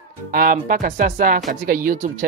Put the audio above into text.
Mpaka sasa katika YouTube.